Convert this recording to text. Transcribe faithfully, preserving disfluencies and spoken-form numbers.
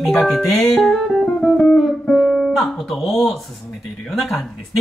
めがけて、まあ、音を進めているような感じですね。